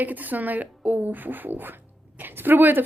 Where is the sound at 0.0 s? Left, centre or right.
Right.